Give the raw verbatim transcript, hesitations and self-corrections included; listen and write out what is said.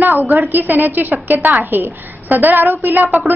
उघडकीस येण्याची शक्यता आहे. सदर आरोपीला पकडून.